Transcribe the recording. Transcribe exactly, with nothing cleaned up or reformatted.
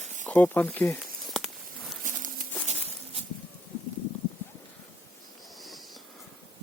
Копанки.